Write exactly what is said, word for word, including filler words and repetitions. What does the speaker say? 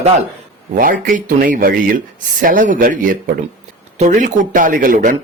வாழ்க்கை துணை வழியில் செலவுகள் ஏற்படும். தொழில் கூட்டாளிகளுடன்.